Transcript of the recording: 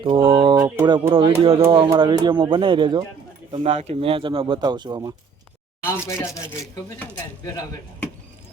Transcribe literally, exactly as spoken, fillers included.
તો પૂરેપૂરો વિડીયો જોવા અમારા વિડીયોમાં બનાવી રહેજો, તમને આખી મેચ અમે બતાવશું આમાં. આમ પડ્યા હતા, ખબર છે ને, કાલે બેઠા બેઠા.